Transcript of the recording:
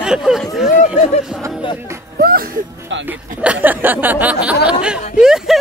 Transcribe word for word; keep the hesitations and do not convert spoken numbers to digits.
Pangit.